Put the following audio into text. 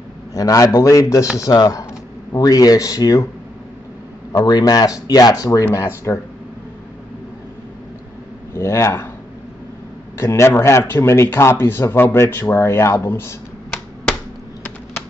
And I believe this is a reissue. A remaster. Yeah, it's a remaster. Yeah. Can never have too many copies of Obituary albums.